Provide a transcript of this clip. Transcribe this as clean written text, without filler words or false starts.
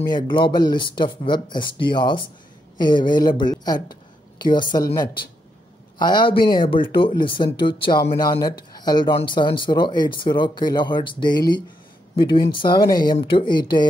Me a global list of web SDRs available at QSLnet. I have been able to listen to Charmina Net held on 7080 kHz daily between 7 a.m. to 8 a.m.